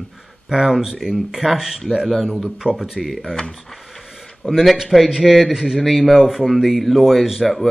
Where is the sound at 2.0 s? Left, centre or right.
Centre.